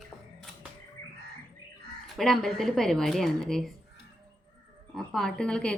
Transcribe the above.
ഇവിടെ അമ്പലത്തിൽ പരിപാടിയാണെന്ന് ഗൈസ്. ആ പാട്ട് നിങ്ങൾ.